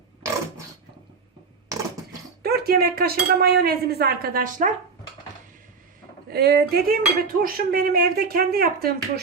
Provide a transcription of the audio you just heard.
4 yemek kaşığı da mayonezimiz arkadaşlar. Dediğim gibi turşum benim evde kendi yaptığım turşu.